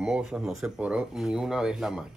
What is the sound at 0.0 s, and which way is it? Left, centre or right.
Speech, centre.